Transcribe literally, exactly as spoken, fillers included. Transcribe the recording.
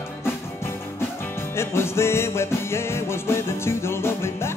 It was there where Pierre was wedded to the lovely.